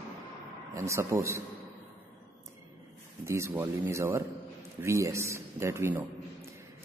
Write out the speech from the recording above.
And suppose this volume is our Vs that we know.